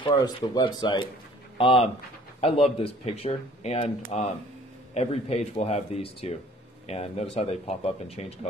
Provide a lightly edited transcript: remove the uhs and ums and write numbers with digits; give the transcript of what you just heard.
Far as the website, I love this picture, and every page will have these two. And notice how they pop up and change color.